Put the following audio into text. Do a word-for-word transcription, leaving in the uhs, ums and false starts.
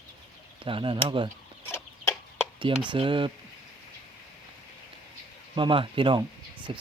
จากนั้นเราก็เตรียมเสิร์ฟ มามาพี่น้อง